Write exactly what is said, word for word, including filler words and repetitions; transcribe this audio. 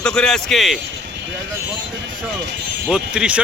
কত করে আজকে? বত্রিশশো। বত্রিশশো।